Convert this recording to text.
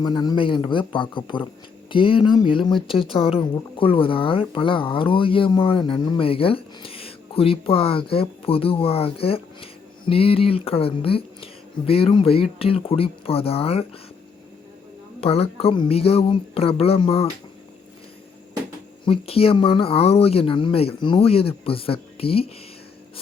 நன்மைகள் என்பதை பார்க்க போகிறோம். தேனும் எலுமிச்சை சாறும் உட்கொள்வதால் பல ஆரோக்கியமான நன்மைகள். குறிப்பாக பொதுவாக நீரில் கலந்து வெறும் வயிற்றில் குடிப்பதால் பழக்கம் மிகவும் பிரபலமாக. முக்கியமான ஆரோக்கிய நன்மைகள்: நோய் எதிர்ப்பு சக்தி.